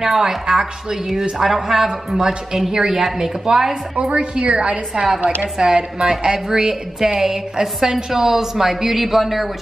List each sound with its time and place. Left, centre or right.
0.0 s a woman's voice: centre
3.9 s a woman's voice: right
5.6 s a woman's voice: centre